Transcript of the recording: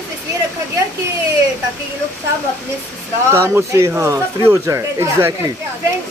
इसलिए रखा गया कि ताकि ये लोग सब अपने ससुराल कामों से, हाँ, फ्री हो जाए। एग्जैक्टली। फ्रेंड्स।